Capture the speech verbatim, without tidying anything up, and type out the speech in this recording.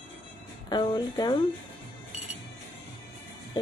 أول جنب.